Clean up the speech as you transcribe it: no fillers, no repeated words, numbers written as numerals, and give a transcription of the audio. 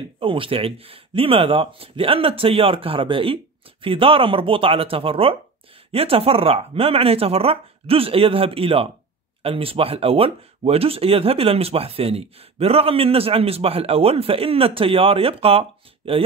أو مشتعل. لماذا؟ لأن التيار الكهربائي في دارة مربوطة على التفرع يتفرع. ما معنى يتفرع؟ جزء يذهب إلى المصباح الأول وجزء يذهب إلى المصباح الثاني. بالرغم من نزع المصباح الأول فإن التيار يبقى.